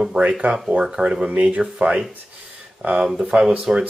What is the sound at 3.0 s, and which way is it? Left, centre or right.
Speech, centre.